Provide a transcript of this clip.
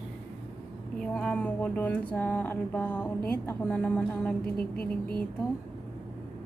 Yung amo ko doon sa Albaha ulit. Ako na naman ang nagdilig-dilig dito.